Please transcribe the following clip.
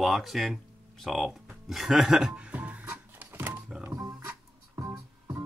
Blocks in, solved. So.